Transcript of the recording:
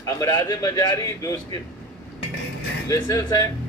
अमराज मजारी जो उसके वेसल्स हैं।